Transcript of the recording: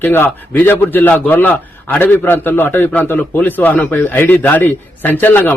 ముఖ్యంగా బీజాపూర్ జిల్లా గొర్ల అటవీ ప్రాంతంలో పోలీసు వాహనంపై ఐడి దాడి సంచలనంగా.